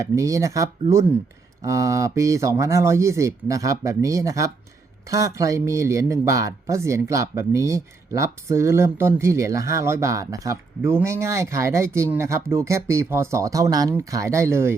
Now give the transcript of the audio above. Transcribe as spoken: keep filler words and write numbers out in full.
บนี้นะครับ รุ่น ปี สองพันห้าร้อยยี่สิบ นะครับ แบบนี้นะครับ ถ้าใครมีเหรียญหนึ่งบาท พระเศียรกลับแบบนี้ รับซื้อเริ่มต้นที่เหรียญละ ห้าร้อย บาทนะครับ ดูง่ายๆ ขายได้จริงนะครับ ดูแค่ปีพศเท่านั้นขายได้เลย